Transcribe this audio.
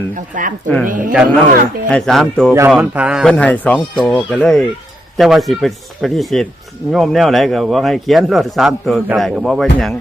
เอาสามตัวนี้ อาจารย์เนาะ ให้สามตัว ย่านมันพลาด เพิ่นให้สองตัวก็เลยแต่ว่าสิไปปฏิเสธโยมแนวไหนก็บอกให้เขียนรถสามตัวก็ได้ ก็บ่ว่าหยัง